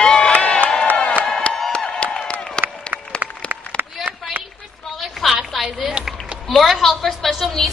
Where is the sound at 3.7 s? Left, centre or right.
Right.